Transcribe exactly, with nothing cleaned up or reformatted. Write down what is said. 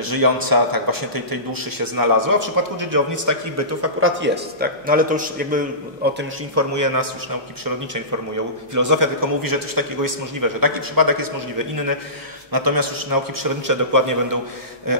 Żyjąca, tak właśnie tej, tej duszy się znalazła. W przypadku dżdżownic takich bytów akurat jest, tak? No ale to już jakby o tym już informuje nas, już nauki przyrodnicze informują. Filozofia tylko mówi, że coś takiego jest możliwe, że taki przypadek jest możliwy, inny, natomiast już nauki przyrodnicze dokładnie będą